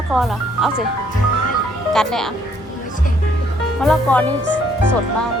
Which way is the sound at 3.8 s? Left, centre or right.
Centre.